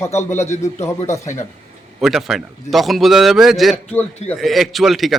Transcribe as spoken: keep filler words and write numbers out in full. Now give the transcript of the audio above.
সকালবেলা যে দুধটা হবে ওটা ফাইনাল। ওইটা ফাইনাল, তখন বোঝা যাবে যে অ্যাকচুয়াল ঠিক আছে। অ্যাকচুয়াল ঠিক।